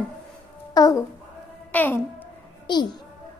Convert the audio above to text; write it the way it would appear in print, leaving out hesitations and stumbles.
O N E.